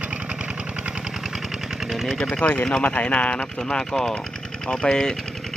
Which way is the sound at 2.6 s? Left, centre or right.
Centre.